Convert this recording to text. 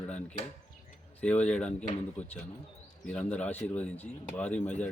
చేయడానికి, సేవ చేయడానికి ముందుకు వచ్చాను. మీరందరూ ఆశీర్వదించి భారీ మెజారిటీ.